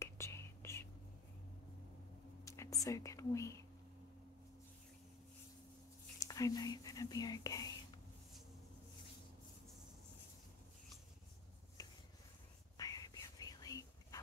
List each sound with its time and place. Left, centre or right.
0.0 s whispering: centre
2.4 s whispering: centre
2.8 s speech: centre
6.1 s speech: centre
11.8 s a sound: centre
12.7 s whispering: centre